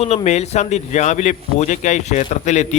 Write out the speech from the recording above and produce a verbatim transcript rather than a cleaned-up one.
മേൽശാന്തി രാവിലെ പൂജയ്ക്കായി ക്ഷേത്രത്തിലെത്തി.